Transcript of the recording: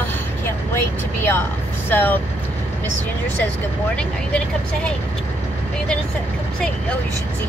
I can't wait to be off. So Miss Ginger says, good morning. Are you going to come say hey? Are you going to come say? Oh, you should see.